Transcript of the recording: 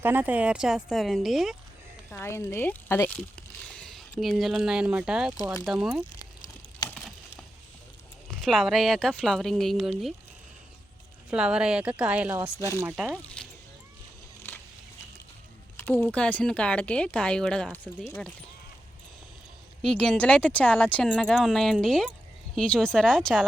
కానీ తయారు చేస్తారండి. కాయ ఉంది, అదే గింజలు ఉన్నాయన్నమాట. కోద్దాము. ఫ్లవర్ అయ్యాక ఫ్లవరింగ్ ఇంగోండి, ఫ్లవర్ అయ్యాక కాయ ఇలా వస్తుంది అనమాట. పువ్వు కాసిన కాడకే కాయ కూడా కాస్తుంది. ఈ గింజలు అయితే చాలా చిన్నగా ఉన్నాయండి. ఇవి చూసారా, చాలా.